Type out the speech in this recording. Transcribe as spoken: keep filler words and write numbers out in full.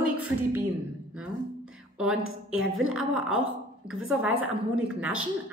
Honig für die Bienen. Ne? Und er will aber auch gewisserweise am Honig naschen.